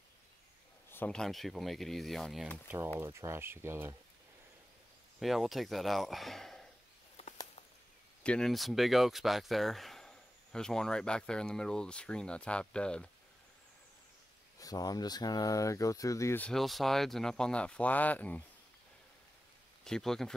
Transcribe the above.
Sometimes people make it easy on you and throw all their trash together. But yeah, we'll take that out. Getting into some big oaks back there. There's one right back there in the middle of the screen that's half dead. So I'm just gonna go through these hillsides and up on that flat and keep looking for